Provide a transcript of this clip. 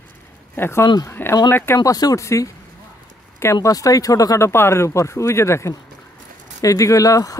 এখন এমন এক ক্যাম্পাসে উঠছি, ক্যাম্পাসটাই ছোটোখাটো পাহাড়ের উপর। ওই যে দেখেন, এইদিকে হইলো।